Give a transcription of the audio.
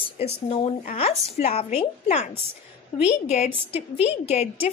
Is known as flowering plants. We get